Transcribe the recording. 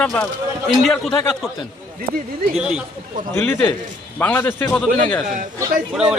ইন্ডিয়ার কোথায় কাজ করতেন? দিল্লি। দিল্লিতে। বাংলাদেশ থেকে কতদিন আগে আসেন? মোটামুটি।